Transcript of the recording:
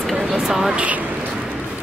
Get a massage.